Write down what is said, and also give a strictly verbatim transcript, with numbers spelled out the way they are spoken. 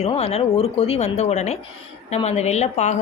அதனால் ஒரு கொதி வந்த உடனே நம்ம அந்த வெல்ல பாகை.